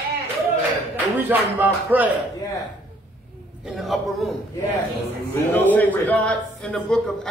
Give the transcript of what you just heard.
But we're talking about prayer in the upper room. Yeah. You know, saints of God, in the book of